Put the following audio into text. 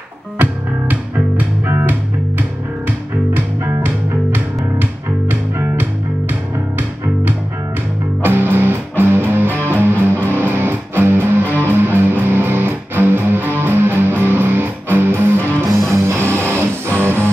(no speech)